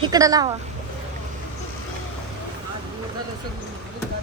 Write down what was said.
इकडं लावा.